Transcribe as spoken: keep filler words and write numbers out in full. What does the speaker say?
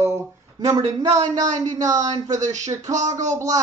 Number to nine ninety-nine for the Chicago Blackhawks.